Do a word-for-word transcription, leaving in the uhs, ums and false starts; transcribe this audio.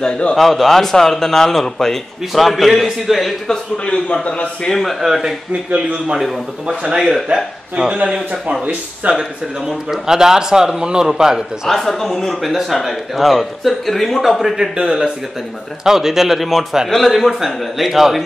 ಇದು. ಹೌದು, ಆರು ಸಾವಿರದ ನಾಲ್ನೂರು ರೂಪಾಯಿ. B L D C ಇದು electrical scooter use ಮಾಡ್ತಾರಲ್ಲ, same technical use ಮಾಡಿರುವಂತ ತುಂಬಾ ಚೆನ್ನಾಗಿರುತ್ತೆ. ಸೊ ಇದನ್ನ ನೀವು ಚೆಕ್ ಮಾಡಬಹುದು. ಎಷ್ಟು ಆಗುತ್ತೆ ಸರ್ ಇದು ಅಮೌಂಟ್ಗಳು? ಅದು ಆರು ಸಾವಿರದ ಮುನ್ನೂರು ರೂಪಾಯಿ ಆಗುತ್ತೆ ಸರ್. ಆರು ಸಾವಿರದ ಮುನ್ನೂರು ರೂಪಾಯಿಂದ ಸ್ಟಾರ್ಟ್ ಆಗುತ್ತೆ. ಹೌದು. Sir, remote operated ಎಲ್ಲ ಸಿಗುತ್ತಾ ನಿಮ್ಮ ಹತ್ರ? ಹೌದು, ಇದೆಲ್ಲ ರಿಮೋಟ್ ಫ್ಯಾನ್. ಇವೆಲ್ಲ ರಿಮೋಟ್ ಫ್ಯಾನ್ಗಳೇ, ಲೈಟ್.